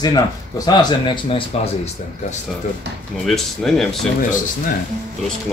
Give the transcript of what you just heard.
Zinām, tos ārzemniekus mēs pazīstam, kas tur. No virsmas neņemsim. No virsmas nē. Drusku.